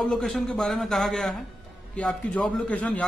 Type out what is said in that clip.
location के बारे में कहा गया है कि आपकी जॉब लोकेशन या